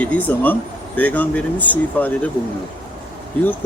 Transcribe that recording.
Dediği zaman Peygamberimiz şu ifadede bulunuyor. Diyor ki